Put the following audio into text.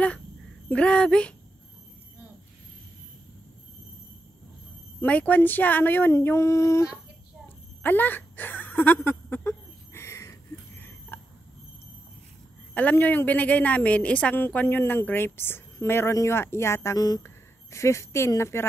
Grabe. May kwan siya, ano yun, yung... Ala! Alam nyo yung binigay namin, isang kwan yun ng grapes. Mayroon yatang 15 na piraso.